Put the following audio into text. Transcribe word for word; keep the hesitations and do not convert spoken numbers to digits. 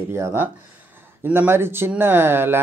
Area தான். இந்த மாதிரி சின்ன.